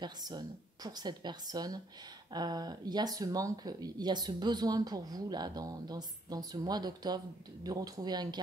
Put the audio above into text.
Personne, pour cette personne. Il y a ce manque, il y a ce besoin pour vous, là, dans ce mois d'octobre, de retrouver un